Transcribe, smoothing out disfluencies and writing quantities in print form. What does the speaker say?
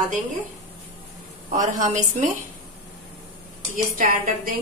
देंगे और हम इसमें ये स्टैंड रख देंगे।